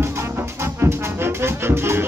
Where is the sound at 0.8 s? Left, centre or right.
Right.